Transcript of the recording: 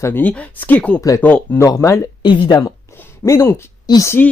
Family, ce qui est complètement normal, évidemment. Mais donc, ici,